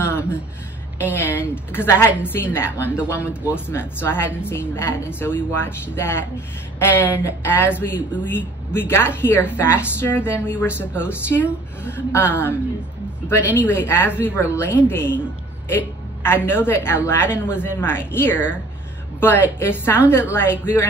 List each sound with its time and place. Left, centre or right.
0.0 s a sound: centre
0.9 s speech: centre
13.6 s a woman's voice: centre